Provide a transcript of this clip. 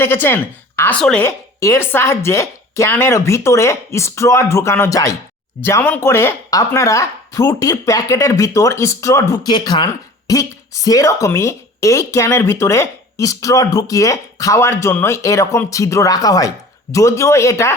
দেখেছেন? আসলে এর সাহায্যে ক্যানের ভিতরে স্ট্র ঢুকানো যায়। যেমন করে আপনারা ফ্রুটির প্যাকেটের ভিতর স্ট্র ঢুকিয়ে খান, ঠিক সেরকমই এই ক্যানের ভিতরে স্ট্র ঢুকিয়ে খাওয়ার জন্যই এরকম ছিদ্র রাখা হয়। যদিও এটা